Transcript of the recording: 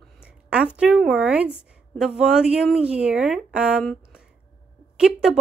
Afterwards, the volume here, keep the